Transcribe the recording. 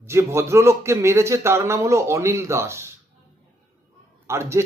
যে ভদ্রলোককে মেরেছে তার নাম হলো অনিল দাস, আর যে